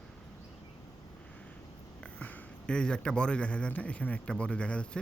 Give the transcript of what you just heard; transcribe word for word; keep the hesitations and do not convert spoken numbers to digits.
এই যে একটা বড় দেখা যায় না, এখানে একটা বড় দেখা যাচ্ছে।